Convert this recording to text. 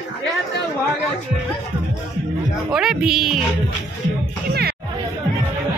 ওরে ভিড়।